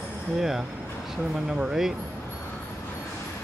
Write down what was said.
Yeah, cinema number 8.